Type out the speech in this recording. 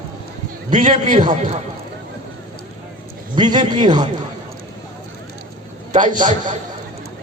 বিজেপির হাতে, বিজেপির হাতে। তাই।